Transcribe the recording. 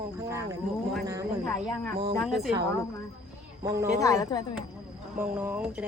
องข้างล่างหน่อยลูกมองน้ำหน่อย ถ่ายยังอ่ะ มองภูเขาลูกมองน้อง เจ๊ถ่ายแล้วใช่ไหมตรงนี้ มองน้องจะได้